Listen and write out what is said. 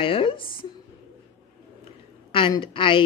And I